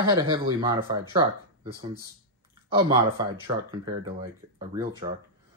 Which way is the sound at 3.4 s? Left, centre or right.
Centre.